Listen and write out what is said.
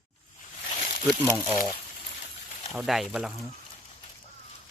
อึดหม่องออก เอาได้บ่ล่ะ